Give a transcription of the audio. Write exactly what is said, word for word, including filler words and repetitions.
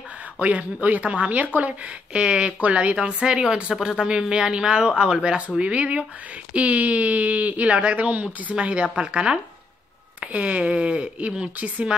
Hoy, es, hoy estamos a miércoles, eh, con la dieta en serio, entonces por eso también me he animado a volver a subir vídeos. Y, y la verdad que tengo muchísimas ideas para el canal eh, y muchísimas.